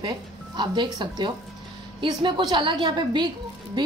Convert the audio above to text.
पे आप देख सकते हो। इसमें कुछ अलग यहाँ पे बिग।